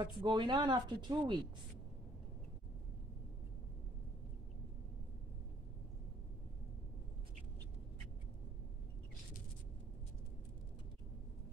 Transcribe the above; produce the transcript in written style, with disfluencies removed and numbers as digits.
What's going on after 2 weeks.